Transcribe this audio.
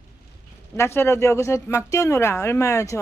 낯설어도 여기서 막 뛰어놀아. 얼마나 좋아.